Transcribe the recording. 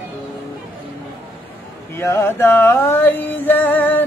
याद आई।